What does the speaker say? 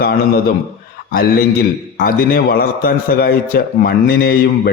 കാണുന്നതും അല്ലെങ്കിൽ അതിനെ വളർത്താൻ സഹായിച്ച മണ്ണിനെയും.